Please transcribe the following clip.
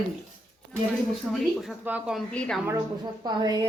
প্রসাদ পাওয়া কমপ্লিট, আমারও প্রসাদ পাওয়া হয়ে গেছে।